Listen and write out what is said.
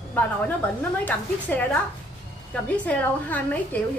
Bà nội nó bệnh nó mới cầm chiếc xe đó, cầm chiếc xe đâu hai mấy triệu.